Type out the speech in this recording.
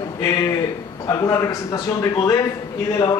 Alguna representación de CODEF y de la